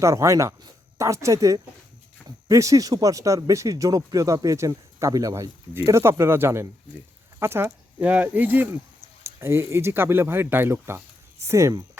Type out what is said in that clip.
হয় না, তার চাইতে বেশি সুপারস্টার, বেশি জনপ্রিয়তা পেয়েছেন কাবিলা ভাই। এটা তো আপনারা জানেন। আচ্ছা, এই যে কাবিলা ভাইয়ের ডায়লগটা সেম।